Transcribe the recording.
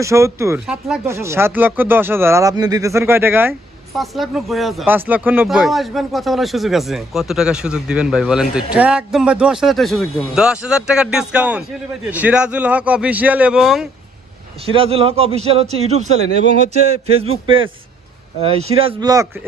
70। 7,10,000। 7,10,000। আর আপনি দিতেছেন কয় টাকায়? 5,90,000। 5,90,000। তাও আসবেন, কথা বলার সুযোগ আছে। কত টাকা সুযোগ দিবেন ভাই বলেন তো একটু? একদম ভাই 10,000 টাকা সুযোগ দেবো। 10,000 টাকার ডিসকাউন্ট। সিরাজুল হক অফিসিয়াল এবং সিরাজুল হক অফিসিয়াল হচ্ছে ইউটিউব চ্যানেল এবং হচ্ছে Facebook page Siraj blog.